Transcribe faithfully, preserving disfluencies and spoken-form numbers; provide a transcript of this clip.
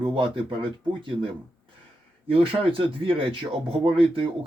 Перед Путіним. І лишаються дві речі: обговорити.